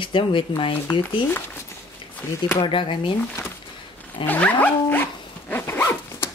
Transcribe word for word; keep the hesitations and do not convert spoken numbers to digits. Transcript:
Them with my beauty beauty product, I mean. And now.